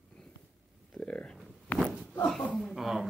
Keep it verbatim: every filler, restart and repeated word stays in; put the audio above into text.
There. Oh.